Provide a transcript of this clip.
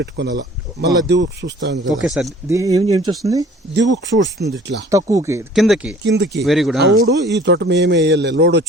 పెట్టుకునాల మళ్ళీ దిగుకు చూస్తాను కదా. ఓకే సార్, ఏం చూస్తుంది? దిగుకు చూస్తుంది ఇట్లా. తక్కువకి, కిందకి. కిందకి. Very good. అవుడు ఈ తోట మేమే వేయలే, లోడ్.